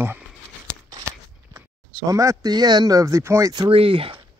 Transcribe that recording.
So I'm at the end of the 0.3